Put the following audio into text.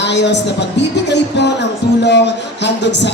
Ayos na pagbibigay po ng tulong handog sa